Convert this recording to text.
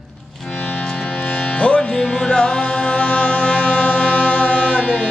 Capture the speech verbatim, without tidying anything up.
हो निमुड़ा।